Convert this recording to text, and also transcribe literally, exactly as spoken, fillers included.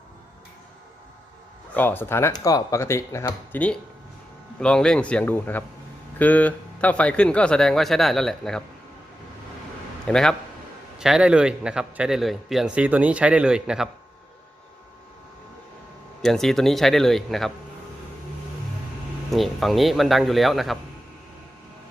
ก็สถานะก็ปกตินะครับ ทีนี้ ลองเร่งเสียงดูนะครับ คือถ้าไฟขึ้นก็แสดงว่าใช้ได้แล้วแหละนะครับ เห็นไหมครับ ใช้ได้เลยนะครับ ใช้ได้เลย เปลี่ยน C ตัวนี้ใช้ได้เลยนะครับ เปลี่ยน C ตัวนี้ใช้ได้เลยนะครับ นี่ฝั่งนี้มันดังอยู่แล้วนะครับ